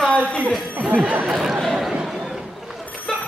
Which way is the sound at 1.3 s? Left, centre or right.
Centre.